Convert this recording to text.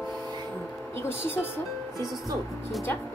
이거 씻었어? 씻었어. 진짜?